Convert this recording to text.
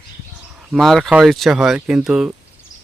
মার খাওয়ার ইচ্ছা হয়, কিন্তু।